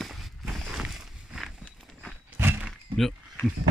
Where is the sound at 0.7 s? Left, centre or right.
Centre.